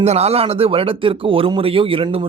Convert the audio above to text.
இந்த நாளானது வருடத்திற்கு ஒரு முறையோ இரண்டு